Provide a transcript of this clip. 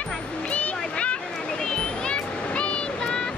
Joj,